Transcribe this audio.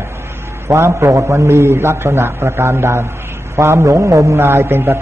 ความโกรธมันมีลักษณะประการใดความหลงงมงายเป็นประ